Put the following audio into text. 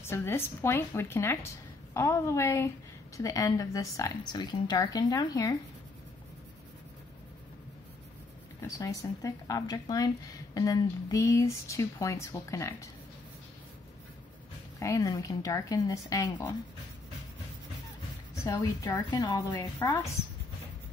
So this point would connect all the way to the end of this side. So we can darken down here, this nice and thick object line, and then these 2 points will connect. Okay, and then we can darken this angle. So we darken all the way across.